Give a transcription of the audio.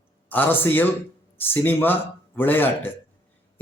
அரசியல், சினிமா, விளையாட்டு.